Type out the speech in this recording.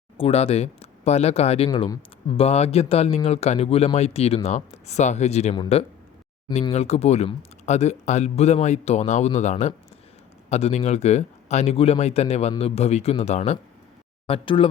കൂടാതെ പല കാര്യങ്ങളും ഭാഗ്യത്താൽ നിങ്ങൾക്ക് അനുകൂലമായി തീരുന്ന സാഹചര്യമുണ്ട്. നിങ്ങൾക്ക് പോലും അത് അത്ഭുതമായി തോന്നാവുന്നതാണ്. അത് നിങ്ങൾക്ക് അനുകൂലമായി തന്നെ വന്നു ഭവിക്കുന്നതാണ്. മറ്റുള്ളവർ.